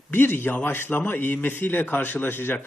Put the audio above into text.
Bir yavaşlama ivmesiyle karşılaşacak.